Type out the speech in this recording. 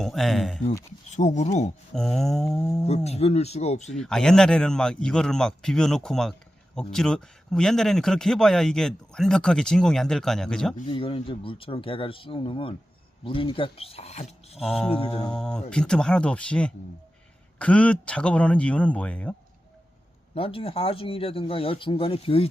예. 그 속으로 오. 그 비벼 넣을 수가 없으니까. 아, 옛날에는 막 이거를 막 비벼놓고 막 억지로 뭐 옛날에는 그렇게 해봐야 이게 완벽하게 진공이 안 될 거 아니야, 그죠? 근데 이거는 이제 물처럼 개가를 쑥 넣으면 물이니까 싹 스며들잖아. 빈틈 하나도 없이. 그 작업을 하는 이유는 뭐예요? 나중에 하중이라든가 여 중간에 비어.